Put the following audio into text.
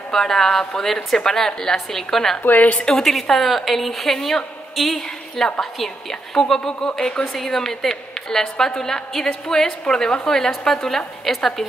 Para poder separar la silicona, pues he utilizado el ingenio y la paciencia. Poco a poco he conseguido meter la espátula y después, por debajo de la espátula, esta pieza.